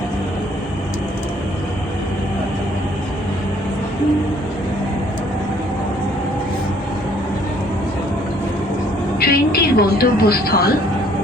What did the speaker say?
ট্রেনটির গন্তব্যস্থল।